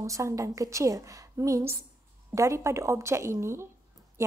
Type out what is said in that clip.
Songsang dan kecil. Means daripada objek ini.